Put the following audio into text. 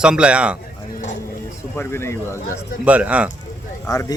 संपलाय, हां. आणि सुपर बी नाही आज जास्त. बरं, हां. अर्धी.